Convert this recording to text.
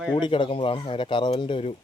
കൂടി കിടക്കുമ്പോഴാണ് അതിന്റെ കറവലിന്റെ ഒരു